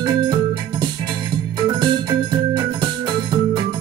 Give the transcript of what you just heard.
(no speech)